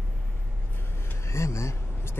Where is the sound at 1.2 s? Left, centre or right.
Left.